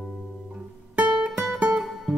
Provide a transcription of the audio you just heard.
(no speech)